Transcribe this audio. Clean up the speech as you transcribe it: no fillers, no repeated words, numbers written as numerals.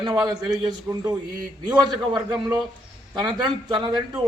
ధన్యవాదాలు తెలియజేసుకుంటూ ఈ నియోజకవర్గంలో తనదంటూ.